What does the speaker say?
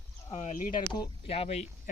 లీటర్కు 50.